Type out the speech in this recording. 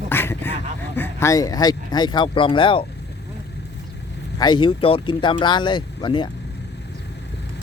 ให้เข้ากล่องแล้ว ใครหิวโจทย์กินตามร้านเลย วันเนี้ย